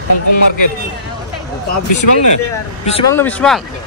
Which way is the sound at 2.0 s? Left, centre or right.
Left.